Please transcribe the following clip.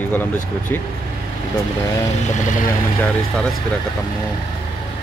Kolom deskripsi. Mudah-mudahan teman-teman yang mencari Starlet segera ketemu.